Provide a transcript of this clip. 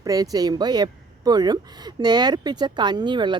Spray ചെയ്യുമ്പോൾ എപ്പോഴും നേർപ്പിച്ച കഞ്ഞിവെള്ളം.